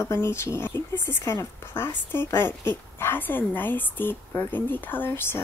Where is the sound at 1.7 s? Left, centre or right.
Left.